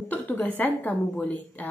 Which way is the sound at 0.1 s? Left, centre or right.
Left.